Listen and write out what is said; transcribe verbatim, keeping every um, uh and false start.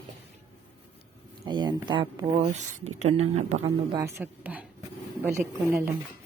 Ayan, tapos dito na nga, baka mabasag pa. Balik ko na lang.